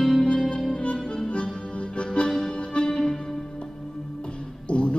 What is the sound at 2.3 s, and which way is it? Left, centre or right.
Music, centre.